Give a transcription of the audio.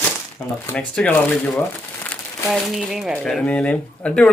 കണ്ടോ? നെക്സ്റ്റ് കളറിലേക്ക് പോവാ. കരിനീലയും വെള്ളയും. കരിനീലയും അടിപൊളി.